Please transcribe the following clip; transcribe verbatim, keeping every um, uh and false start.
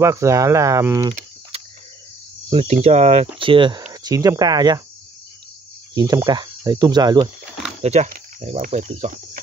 Bác giá là tính cho chia chín trăm k nhá, chín trăm k. Đấy, tum rời luôn, được chưa? Đấy, bác về tự chọn.